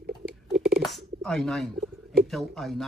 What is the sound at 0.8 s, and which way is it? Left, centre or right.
Speech, centre.